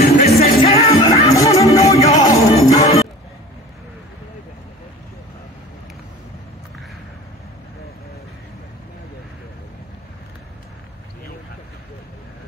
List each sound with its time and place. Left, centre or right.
0.0 s music: left
0.4 s music: left